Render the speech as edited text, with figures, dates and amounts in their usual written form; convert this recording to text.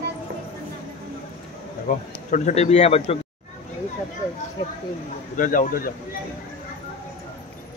देखो छोटे छोटे भी हैं बच्चों के। उधर जाओ, उधर जाओ।